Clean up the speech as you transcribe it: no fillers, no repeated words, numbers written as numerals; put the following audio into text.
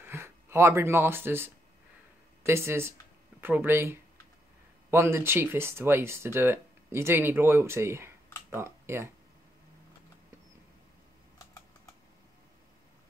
Hybrid Masters. This is probably one of the cheapest ways to do it. You do need loyalty, but yeah.